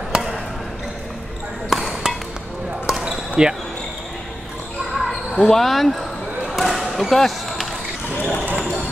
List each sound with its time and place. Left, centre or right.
1.7 s ping: centre
2.9 s basketball bounce: centre
4.9 s basketball bounce: centre
8.5 s speech: right